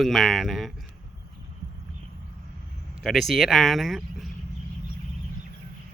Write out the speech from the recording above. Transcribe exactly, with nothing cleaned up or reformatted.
พิ่งมานะฮะ ก็ได้ ซี เอส อาร์ นะฮะ